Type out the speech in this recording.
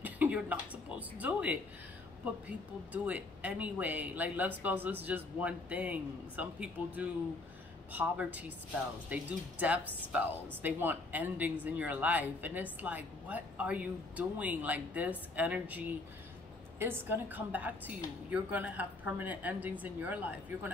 You're not supposed to do it. But people do it anyway. Like, love spells is just one thing. Some people do poverty spells. They do death spells. They want endings in your life. And it's like, what are you doing? Like, this energy is going to come back to you. You're going to have permanent endings in your life. You're going to